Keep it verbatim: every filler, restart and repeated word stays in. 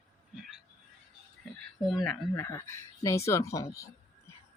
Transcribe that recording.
หุ้มหนังนะคะ ในส่วนของ